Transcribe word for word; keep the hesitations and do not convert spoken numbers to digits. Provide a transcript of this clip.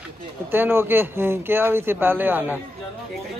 तेन वो के क्या भी थी पहले आना।